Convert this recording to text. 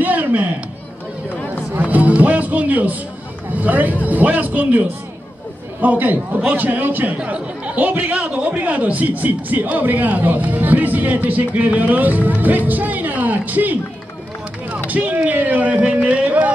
Guilherme. Boyas con Dios. Sorry? Boyas con Dios. Okay. Okay. Obrigado, obrigado. Si, si, si, obrigado. Brezilya'ya teşekkür ediyoruz. Ve China, Çin. Çin geliyor efendim.